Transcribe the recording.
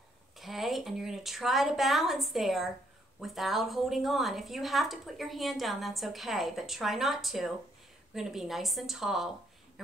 Okay, and you're going to try to balance there without holding on. If you have to put your hand down, that's okay, but try not to. We're going to be nice and tall, and